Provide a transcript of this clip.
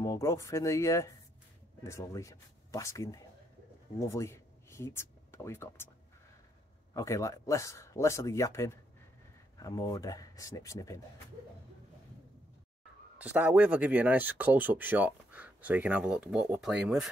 More growth in this lovely basking, lovely heat that we've got. Okay, like less of the yapping and more of the snip snipping. To start with, I'll give you a nice close-up shot so you can have a look at what we're playing with.